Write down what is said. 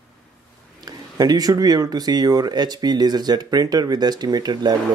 And you should be able to see your HP LaserJet printer with estimated level